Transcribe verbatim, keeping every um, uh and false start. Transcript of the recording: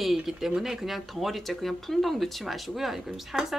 이기 때문에 그냥 덩어리째 그냥 풍덩 넣지 마시고요. 이거 좀 살살.